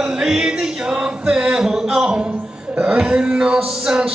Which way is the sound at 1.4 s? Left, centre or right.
Centre.